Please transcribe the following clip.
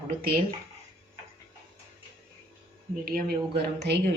આપણું તેલ મીડિયમ એવું ગરમ થઈ ગયું.